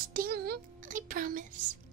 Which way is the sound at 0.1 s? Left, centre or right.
Right.